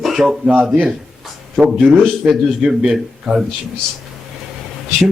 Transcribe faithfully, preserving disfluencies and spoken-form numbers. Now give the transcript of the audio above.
Çok nadir, çok dürüst ve düzgün bir kardeşimiz. Şimdi